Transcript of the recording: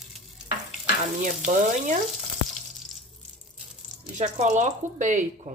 A minha banha. E já coloco o bacon.